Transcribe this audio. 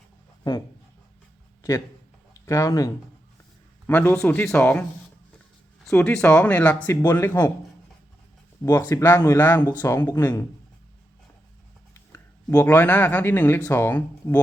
6 7 9 1 มาดูสูตรที่ 2 สูตรที่2ในหลัก 10 บนเลข6บวก 10 ล่างหน่วยล่างบวก2บวก1บวกร้อยหน้าครั้งที่ 1 เลข2บวก